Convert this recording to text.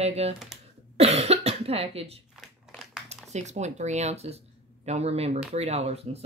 Package, 6.3 ounces. Don't remember, $3 and